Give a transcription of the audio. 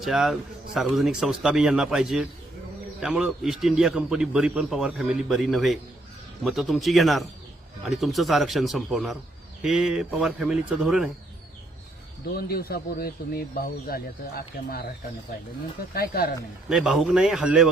सार्वजनिक संस्था बी यांना पाहिजे. त्यामुळं east India company बरी पण पवार फॅमिली बरी नव्हे. मतं तुमची घेणार आणि तुमचंच आरक्षण संपवणार, हे पवार फॅमिलीचं धोरण आहे. 2 दिवसापूर्वी तुम्ही भाऊ झाल्याचं अख्ख्या महाराष्ट्राने पाहिलं, नेमकं काय कारण आहे? नाही, भाऊक नाही, हल्ले.